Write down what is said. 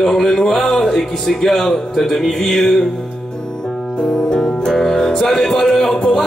Dans le noir et qui s'égare à demi-vie. Ça n'est pas l'heure pour